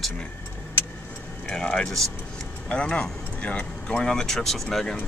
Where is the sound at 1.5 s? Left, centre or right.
Centre.